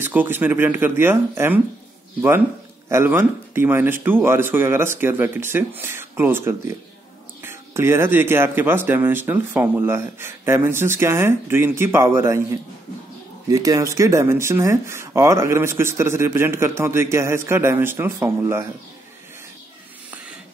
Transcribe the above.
इसको किसमें रिप्रेजेंट कर दिया, M1 L1 T -2, और इसको क्या करा, स्क्वायर ब्रैकेट से क्लोज कर दिया। क्लियर है? तो ये क्या है आपके पास डायमेंशनल फॉर्मूला है। डायमेंशंस क्या है, जो इनकी पावर आई है, ये क्या है उसके डायमेंशन है। और अगर मैं इसको इस तरह से रिप्रेजेंट करता हूं तो ये क्या है, इसका डायमेंशनल फॉर्मूला है।